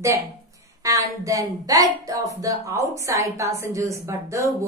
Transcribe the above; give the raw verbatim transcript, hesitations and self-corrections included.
Them and then begged of the outside passengers, but there